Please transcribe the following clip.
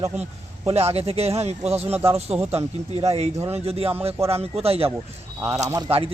এরকম হলে আগে থেকে হ্যাঁ আমি প্রশাসনের দ্বারস্থ হতাম, কিন্তু এরা এই ধরনের যদি আমাকে করে আমি কোথায় যাব? আর আমার গাড়িতে।